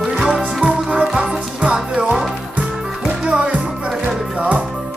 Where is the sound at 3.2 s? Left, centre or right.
Centre.